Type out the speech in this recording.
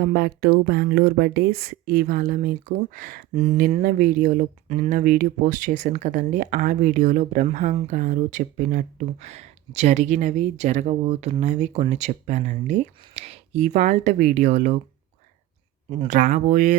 Welcome back to Bengaluru buddies. ఇవాళ మీకు నిన్న వీడియో పోస్ట్ చేశాను కదండి. ఆ వీడియోలో బ్రహ్మం గారు చెప్పినట్టు జరిగినవి, జరగబోతున్నవి కొన్ని చెప్పానండి. ఇవాళ వీడియోలో రాబోయే